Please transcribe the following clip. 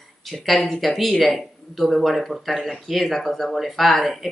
Cercare di capire dove vuole portare la Chiesa, cosa vuole fare. E